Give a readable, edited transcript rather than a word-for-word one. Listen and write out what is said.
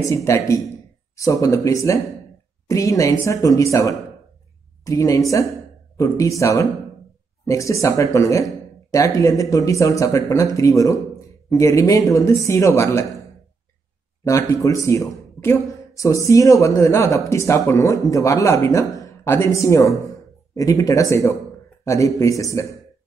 In 30. So அப்போ அந்த பிளேஸில் 3 nines are 27, 3 nines are 27. Next separate பண்ணுங்கள். 30லேருந்து 27 செப்பரேட் பண்ணால் 3 வரும். இங்கே ரிமைண்டர் வந்து 0 வரல, not equal 0. Okay, so 0 வந்ததுன்னா அதை அப்படி ஸ்டாப் பண்ணுவோம். இங்கே வரல அப்படின்னா அதை என்ன செய்யும், ரிப்பீட்டடாக செய்தோம் அதே பிளேசஸில்.